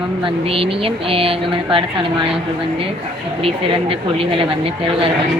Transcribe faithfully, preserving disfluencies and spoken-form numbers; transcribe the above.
வந்து இனியும் எமது பாடசாலை மாணவர்கள் வந்து இப்படி சிறந்த புள்ளிகளை வந்து பெறுவார்கள்.